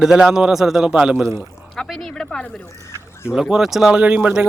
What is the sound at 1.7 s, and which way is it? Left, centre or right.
Speech, centre.